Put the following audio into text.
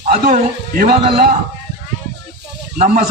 ಅದು ಇವಾಗಲ್ಲ, ನಮ್ಮ.